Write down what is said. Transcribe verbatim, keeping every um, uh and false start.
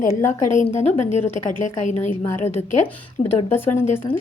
ಎಲ್ಲ ಕಡೆಯಿಂದನೂ ಬಂದಿರುತ್ತೆ ಕಡಲೆಕಾಯಿನ ಇಲ್ಲಿ ಮಾರೋದಕ್ಕೆ. ದೊಡ್ಡ ಬಸವಣ್ಣನ ದೇವಸ್ಥಾನ.